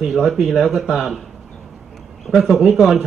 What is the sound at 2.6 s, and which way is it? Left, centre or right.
Speech, centre.